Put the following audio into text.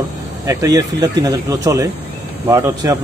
একটা air filter 3000 kilo চলে, but হচ্ছে।